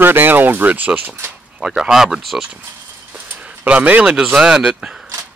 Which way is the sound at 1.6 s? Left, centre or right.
Centre.